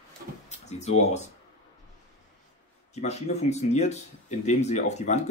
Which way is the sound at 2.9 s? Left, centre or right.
Left.